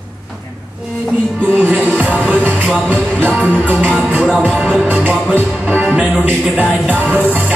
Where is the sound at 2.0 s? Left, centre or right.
Right.